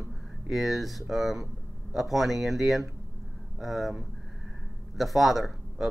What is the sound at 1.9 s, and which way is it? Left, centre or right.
Speech, centre.